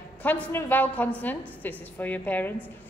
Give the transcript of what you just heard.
Consonant, vowel, consonant. This is for your parents.